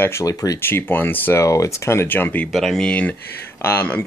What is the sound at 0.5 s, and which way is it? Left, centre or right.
Speech, left.